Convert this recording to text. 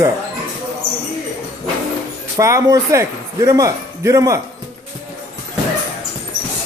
Up. 5 more seconds. Get him up. Get him up.